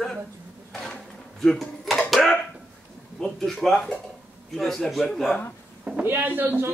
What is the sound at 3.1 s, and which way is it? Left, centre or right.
Speech, centre.